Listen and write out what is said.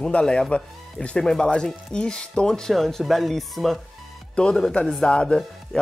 Leva. Eles têm uma embalagem estonteante, belíssima, toda metalizada.